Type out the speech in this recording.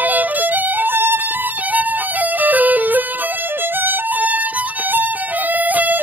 (no speech)